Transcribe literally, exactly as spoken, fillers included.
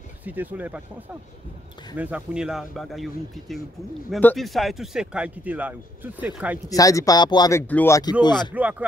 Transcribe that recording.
Cité Soleil pas comme ça. Mais ça kounye la bagay yo vin pi terrible pour nous. Même pile ça et tous ces cailles qui étaient là yo. Toutes ces cailles qui étaient Ça dit par rapport avec l'eau qui cause. L'eau a.